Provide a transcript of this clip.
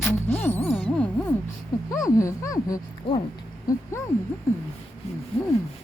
อ้วน